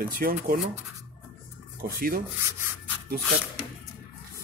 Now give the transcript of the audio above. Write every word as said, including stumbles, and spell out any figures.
Pensión, cono, cocido, Duskat.